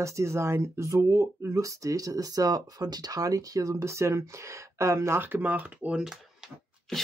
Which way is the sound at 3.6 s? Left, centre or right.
Right.